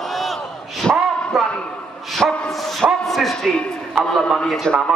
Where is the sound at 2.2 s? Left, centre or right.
Right.